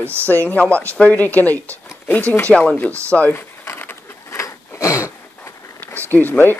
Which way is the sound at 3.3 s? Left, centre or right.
Left.